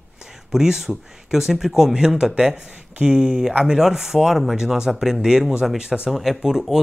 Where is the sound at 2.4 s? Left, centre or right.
Right; by 5.7 s centre.